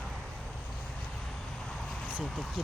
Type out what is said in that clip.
เศรษฐกิจ